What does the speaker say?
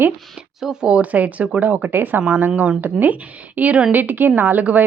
So 4 sides కూడా ఒకటే సమానంగా ఉంటుంది. ఈ రెండింటికి నాలుగు వైపు.